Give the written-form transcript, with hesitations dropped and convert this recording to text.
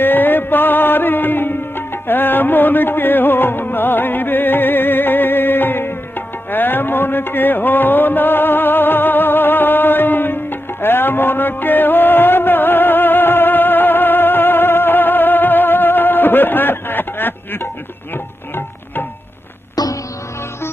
পারি এমন কেহ নাই রে, এমন কেহ নাই, এমন কেহ নাই।